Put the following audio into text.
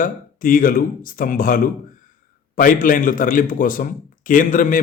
తీగలు, స్తంభాలు, పైప్ లైన్లు తరలింపు కోసం కేంద్రమే.